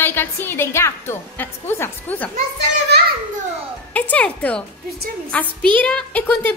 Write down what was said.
I calzini del gatto. Scusa, scusa. Ma sta lavando! Certo. Aspira e contemporaneamente.